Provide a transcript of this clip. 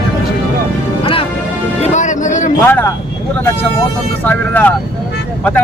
ಬಹಳ 3,31,000 ಮತ.